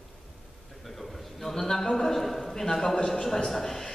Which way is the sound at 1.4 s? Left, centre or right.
Centre.